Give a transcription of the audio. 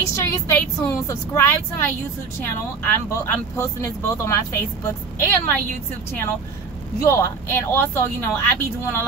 Make sure you stay tuned. Subscribe to my YouTube channel. I'm posting this both on my Facebooks and my YouTube channel. Y'all. And also, you know, I be doing a